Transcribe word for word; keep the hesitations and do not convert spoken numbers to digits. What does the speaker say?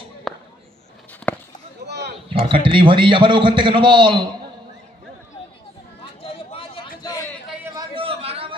Delivery, আবার ওখান থেকে নো বল।